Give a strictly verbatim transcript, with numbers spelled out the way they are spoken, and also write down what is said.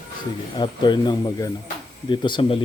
Sige, after ng magano. Dito sa Mali.